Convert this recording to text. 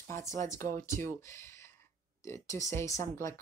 But let's go to say some